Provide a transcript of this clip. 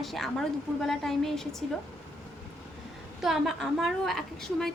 আসে। আমারও দুপুরবেলা টাইমে এসেছিলো। তো আমারও এক এক সময়।